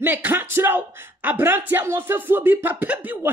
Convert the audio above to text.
Meka kyerɛ wo, aberanteɛ ahoɔfɛfoɔ bi papa bi wɔ.